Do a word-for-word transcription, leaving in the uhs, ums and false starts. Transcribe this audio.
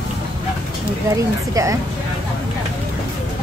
Oh, garing sedap eh.